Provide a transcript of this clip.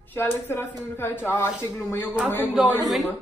Și Alex era singurul care zicea, a, ce glumă, e o glumă, e o glumă, Acum 2 luni.